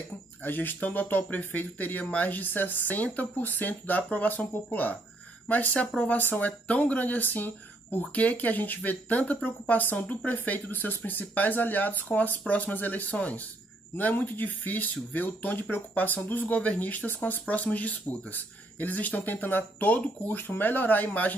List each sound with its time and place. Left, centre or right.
0.4 s speech: left